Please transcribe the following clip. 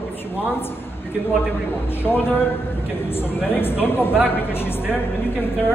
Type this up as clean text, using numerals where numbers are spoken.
If she wants, you can do whatever you want. Shoulder, you can do some legs. Don't go back because she's there. And you can turn.